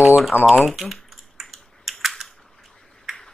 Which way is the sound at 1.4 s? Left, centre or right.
Centre.